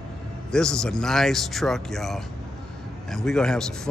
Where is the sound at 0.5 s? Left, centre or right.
Centre.